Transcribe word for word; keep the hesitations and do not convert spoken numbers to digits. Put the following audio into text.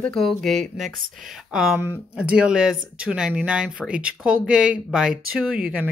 The Colgate. Next um, deal is two ninety-nine for each Colgate. Buy two, you're gonna